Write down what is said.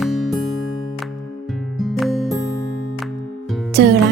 เจอร้า